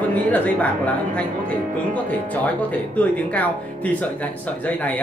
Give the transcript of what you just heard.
Vẫn nghĩ là dây bạc là âm thanh có thể cứng, có thể chói, có thể tươi tiếng cao, thì sợi dây này.